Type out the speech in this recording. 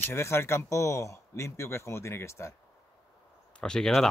Se deja el campo limpio, que es como tiene que estar. Así que nada.